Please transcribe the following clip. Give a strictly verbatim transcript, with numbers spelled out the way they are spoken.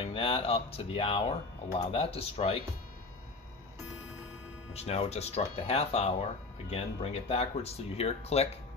Bring that up to the hour, allow that to strike, which now it just struck the half hour. Again, bring it backwards till you hear it click.